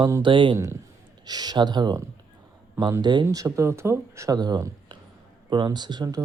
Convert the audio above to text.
মানডেইন সাধারণ। মানডেইন শব্দের অর্থ সাধারণ। প্রোনাউন্সিয়েশনটা।